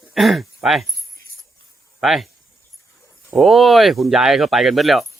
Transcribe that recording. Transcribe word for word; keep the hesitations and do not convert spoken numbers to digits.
ไป ไป โอ้ย คุณยายเขาไปกันเบิดแล้ว